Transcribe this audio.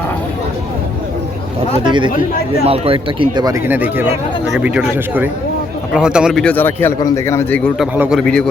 তারপর দিকে দেখি যে মাল কয়েকটা কিনতে পারি কিনা দেখি। এবার আগে ভিডিওটা শেষ করি। আপনারা হয়তো আমার ভিডিও যারা খেয়াল করেন দেখেন আমি যে গরুটা ভালো করে ভিডিও।